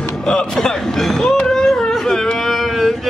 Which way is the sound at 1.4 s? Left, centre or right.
Centre.